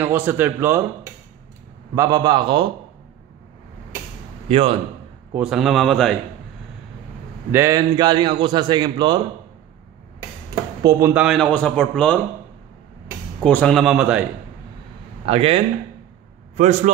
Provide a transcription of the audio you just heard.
Ako sa third floor, bababa ako. Yon, kusang namamatay. Then, galing ako sa second floor, pupunta ngayon ako sa fourth floor, kusang namamatay. Again, first floor.